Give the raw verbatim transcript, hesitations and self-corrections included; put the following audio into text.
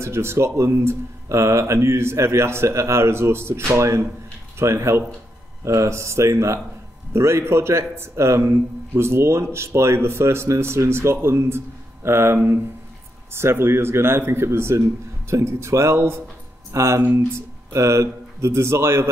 Of Scotland uh, and use every asset at our resource to try and try and help uh, sustain that. The Ray Project um, was launched by the First Minister in Scotland um, several years ago now. I think it was in twenty twelve, and uh, the desire